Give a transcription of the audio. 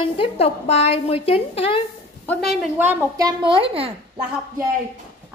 Mình tiếp tục bài 19 ha. Hôm nay mình qua một trang mới nè, là học về.